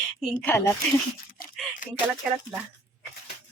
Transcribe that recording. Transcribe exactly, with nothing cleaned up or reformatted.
Ginkalat. Ginkalat-kalat na.